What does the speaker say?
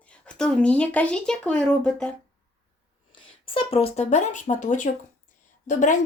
Хто вміє, кажіть, як ви робите. Все просто: беремо шматочок, добренько.